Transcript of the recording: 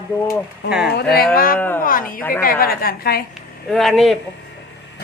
อยู่ โอ้แสดงว่าคุณพ่อนี่อยู่ใกล้ๆบ้านอาจารย์ไข่ เอออันนี้